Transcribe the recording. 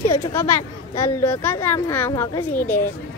Thiệu cho các bạn là lưới cắt ram hàng hoặc cái gì để.